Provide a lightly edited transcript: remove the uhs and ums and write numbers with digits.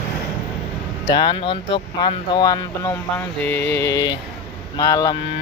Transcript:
Dan untuk pantauan penumpang di malam